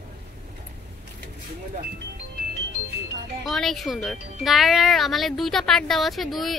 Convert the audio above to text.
অনেক সুন্দর। গারারার মানে দুইটা পার্ট দেওয়া আছে, দুই।